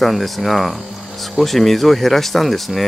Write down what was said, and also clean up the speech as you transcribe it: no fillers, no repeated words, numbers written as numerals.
たんですが、少し水を減らしたんですね。